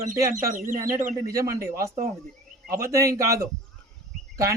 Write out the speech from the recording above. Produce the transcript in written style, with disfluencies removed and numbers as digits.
అంటారు. ఇది నేను అనేటువంటి నిజమండి, వాస్తవం, ఇది అబద్ధం ఏం కాదు. కానీ.